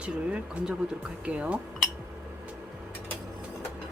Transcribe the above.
를 건져 보도록 할게요.